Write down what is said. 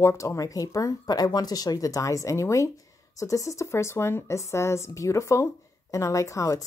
Warped all my paper, but I wanted to show you the dies anyway. So this is the first one. It says beautiful, and I like how it's